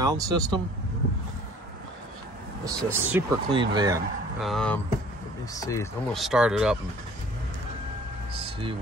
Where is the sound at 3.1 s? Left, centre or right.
Centre.